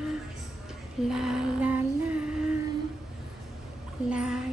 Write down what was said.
La la la. La.